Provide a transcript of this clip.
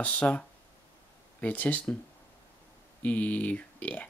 Og så vil jeg teste den i, ja,